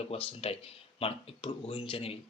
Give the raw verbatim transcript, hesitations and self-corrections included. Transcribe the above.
వస్తుంటాయి. మనం ఎప్పుడు ఊహించనివి.